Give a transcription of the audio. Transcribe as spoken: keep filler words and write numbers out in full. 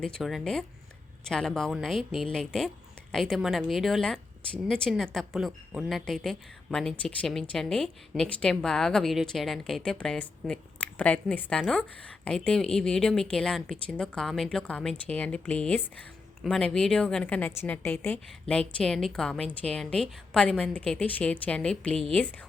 చూడండి, చాలా బాగున్నాయి నీళ్ళు అయితే. అయితే మన వీడియోలో చిన్న చిన్న తప్పులు ఉన్నట్టయితే మన్నించి క్షమించండి. నెక్స్ట్ టైం బాగా వీడియో చేయడానికి అయితే ప్రయత్ని ప్రయత్నిస్తాను. అయితే ఈ వీడియో మీకు ఎలా అనిపించిందో కామెంట్లో కామెంట్ చేయండి ప్లీజ్. మన వీడియో కనుక నచ్చినట్టయితే లైక్ చేయండి, కామెంట్ చేయండి, పది మందికి అయితే షేర్ చేయండి ప్లీజ్.